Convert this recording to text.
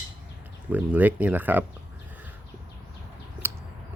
เล่มเล็กนี่นะครับ